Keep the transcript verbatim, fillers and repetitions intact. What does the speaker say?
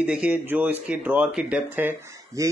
देखिए जो इसके ड्रॉअर की डेप्थ है ये।